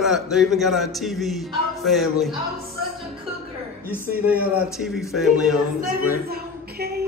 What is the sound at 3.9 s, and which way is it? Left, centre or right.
A man's voice, centre.